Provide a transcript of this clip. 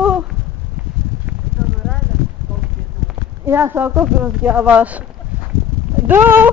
Ja, zou ik ook nog eens een keer was. Doei!